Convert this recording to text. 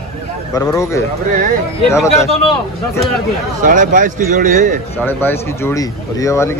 बरबरों के? क्या बताएं? दोनों 10,000 के। 22.5 की जोड़ी है। 22.5 की जोड़ी। और ये वाली?